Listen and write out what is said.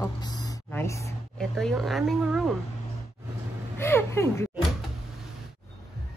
Oops. Nice. Ito yung aming room.